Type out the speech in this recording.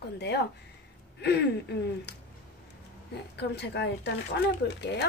건데요. 네, 그럼 제가 일단 꺼내볼게요.